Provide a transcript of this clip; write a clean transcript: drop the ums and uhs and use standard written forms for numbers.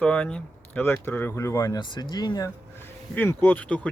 Стані, електрорегулювання сидіння, VIN-код, хто хоче.